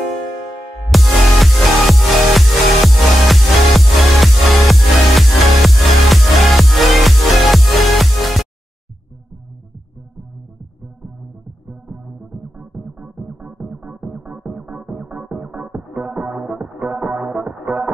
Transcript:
(no speech)